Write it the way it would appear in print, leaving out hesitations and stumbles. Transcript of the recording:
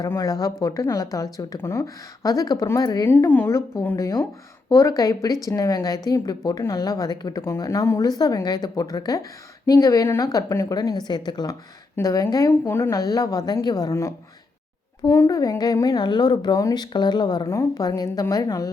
வரமிளகா போட்டு நல்லா தாளித்து விட்டுக்கணும். அதுக்கப்புறமா 2 முழு பூண்டையும் ஒரு கைப்பிடி சின்ன வெங்காயத்தையும் இப்படி போட்டு நல்லா வதக்கி விட்டுக்கோங்க. நான் முழுசாக வெங்காயத்தை போட்டிருக்கேன். நீங்கள் வேணும்னா கட் பண்ணி கூட நீங்கள் சேர்த்துக்கலாம். இந்த வெங்காயம் பூண்டு நல்லா வதங்கி வரணும். பூண்டு வெங்காயமே நல்ல ஒரு ப்ரௌனிஷ் கலரில் வரணும். பாருங்கள், இந்த மாதிரி நல்லா.